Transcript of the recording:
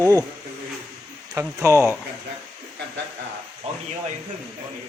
ทั้งท่อ ของดีเข้าไปครึ่งของดี